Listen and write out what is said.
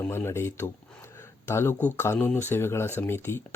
ನಡೆಯಿತು. ತಾಲೂಕು ಕಾನೂನು ಸೇವೆಗಳ ಸಮಿತಿ.